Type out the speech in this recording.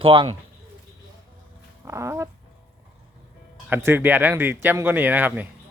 ทอง อ๊าด ขันสึกแดดยังดีแจ่มกว่านี้นะครับนี่